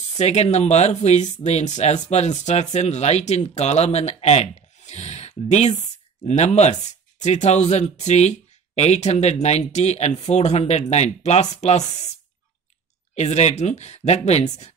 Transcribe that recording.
Second number, which the as per instruction, write in column and add. These numbers 3003, 890 and 409 plus plus is written. That means